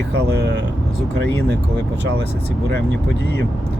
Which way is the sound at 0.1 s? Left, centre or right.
Right.